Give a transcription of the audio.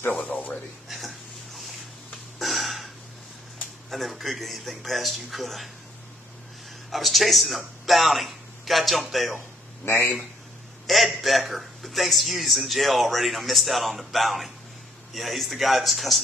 Spill it already. I never could get anything past you, could I? I was chasing a bounty. Got jumped bail. Name? Ed Becker. But thanks to you, he's in jail already and I missed out on the bounty. Yeah, he's the guy that's cussing.